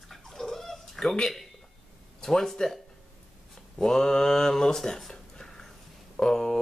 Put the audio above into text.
Go get it. It's one step. One little step. Oh.